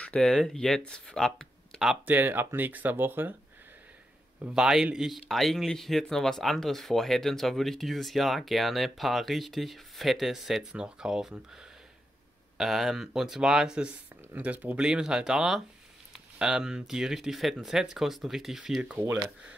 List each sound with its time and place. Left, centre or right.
0.0 s speech: centre
2.0 s speech: right
4.6 s speech: centre
12.5 s speech: centre
14.8 s speech: centre